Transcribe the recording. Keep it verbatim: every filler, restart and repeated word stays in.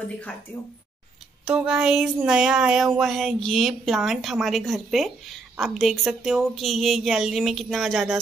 दिखाती हूँ। तो गाइस नया आया हुआ है ये प्लांट हमारे घर पे। आप देख सकते हो कि ये गैलरी में कितना ज़्यादा।